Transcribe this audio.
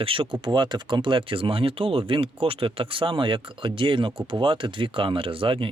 Якщо купувати в комплекті з магнітолою, він коштує так само, як віддільно купувати дві камери, задню.